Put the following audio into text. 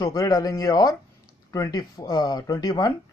टोकरे डालेंगे और 21।